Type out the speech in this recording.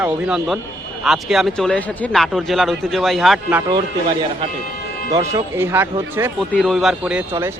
অভিনন্দন। আজকে আমি চলে এসেছি নাটোর জেলার ঐতিহ্যবাহী হাট নাটোর তেবাড়িয়ার হাটে। দর্শক, এই হাট হচ্ছে প্রতি রবিবার করে চলে।